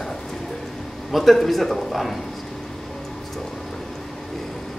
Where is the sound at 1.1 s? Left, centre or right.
Centre.